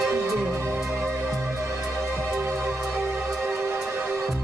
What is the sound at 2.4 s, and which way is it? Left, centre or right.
Music, right.